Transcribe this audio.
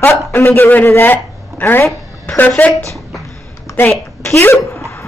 Oh, I'm gonna get rid of that. Alright, perfect. Thank you.